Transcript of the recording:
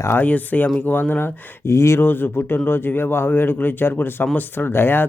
యేసయ్య మీకు వందనాలు. ఈరోజు పుట్టినరోజు వివాహ వేడుకలు జరుపుకునే సమస్త దయా.